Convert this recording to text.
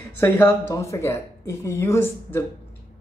So you have, don't forget, if you use the